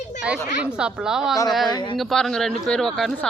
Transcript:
Ice cream சாப்பிடலாம் வாங்க. இங்கே பாருங்க, ரெண்டு பேரும் உட்காந்து.